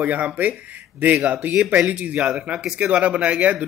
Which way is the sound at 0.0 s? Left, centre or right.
Right.